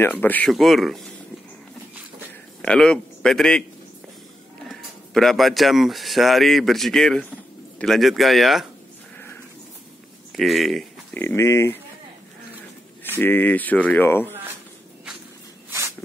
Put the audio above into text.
Bersyukur. Halo Patrick, berapa jam sehari berzikir? Dilanjutkan ya. Oke, ini si Suryo.